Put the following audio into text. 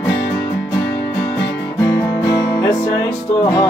Essa é a história.